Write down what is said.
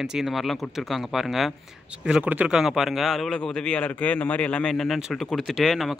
இந்த மாதிரிலாம் கொடுத்துருக்காங்க பாருங்கள். இதில் கொடுத்துருக்காங்க பாருங்கள். அலுவலக உதவியாளருக்கு இந்த மாதிரி எல்லாமே என்னென்னு சொல்லிட்டு கொடுத்துட்டு நமக்கு.